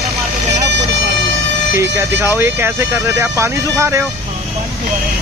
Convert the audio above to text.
ठीक है, दिखाओ ये कैसे कर रहे थे आप, पानी सुखा रहे हो?